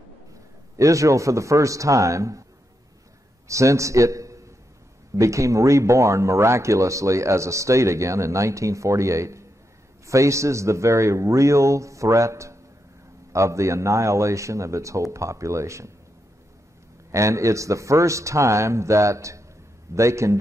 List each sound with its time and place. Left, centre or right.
0.7 s speech: right
3.4 s a man's voice: right
17.1 s speech: right